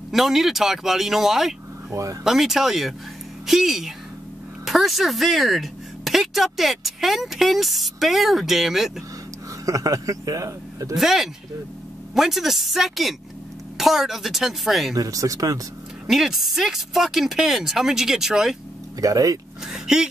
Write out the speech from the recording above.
No need to talk about it. You know why? Why? Let me tell you. He persevered, picked up that 10-pin spare, damn it. Yeah, I did. Then went to the second part of the 10th frame. Needed 6 pins. Needed 6 fucking pins. How many did you get, Troy? I got 8. He